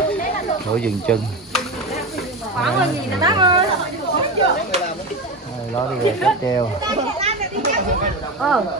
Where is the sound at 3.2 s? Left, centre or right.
Centre.